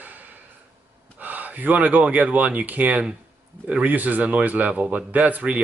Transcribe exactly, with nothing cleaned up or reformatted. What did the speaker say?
If you wanna go and get one, you can. It reduces the noise level, but that's really